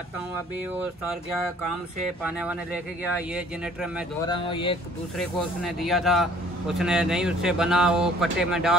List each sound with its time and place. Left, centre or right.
3.2 s speech: centre
4.4 s speech: centre
5.6 s speech: centre